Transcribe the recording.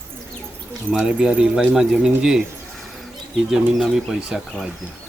અમારે બી આ રેલવેમાં જમીન છે, એ જમીનના બી પૈસા ખવાઈ ગયા.